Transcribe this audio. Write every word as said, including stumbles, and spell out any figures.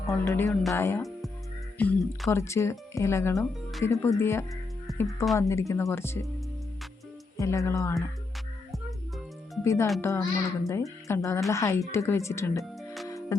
Already ഉണ്ടായ കുറച്ച് ഇലകളും പിന്നെ പുതിയ ഇപ്പോൾ വന്നിരിക്കുന്ന കുറച്ച് ഇലകളുമാണ്. അപ്പോൾ ഇതാട്ടോ ആ മുളകും തൈ. കണ്ടോ, നല്ല ഹൈറ്റൊക്കെ വെച്ചിട്ടുണ്ട്.